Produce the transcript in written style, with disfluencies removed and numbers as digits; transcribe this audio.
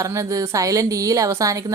പറഞ്ഞത് സൈലന്റ് ഇയിൽ അവസാനിക്കുന്ന.